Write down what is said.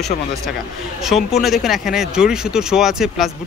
250 টাকা। সম্পূর্ণ দেখুন এখানে জরি সুতোর শো আছে, প্লাস।